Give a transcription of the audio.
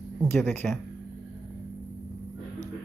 ये देखें।